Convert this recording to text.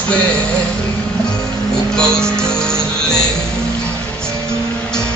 Where we both could live.